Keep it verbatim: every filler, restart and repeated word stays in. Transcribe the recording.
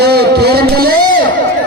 కేరింతలు.